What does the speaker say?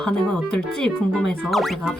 반응은 어떨지 궁금해서 제가.